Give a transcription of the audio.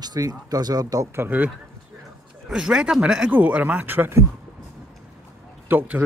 Street does our Doctor Who. It was red a minute ago, or am I tripping? Doctor Who.